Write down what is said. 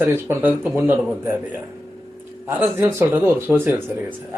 Service பண்ணுறதுக்கு முன் அனுபவம் தேவையா? அரசியல் சொல்கிறது ஒரு சோசியல் சர்வீஸ்.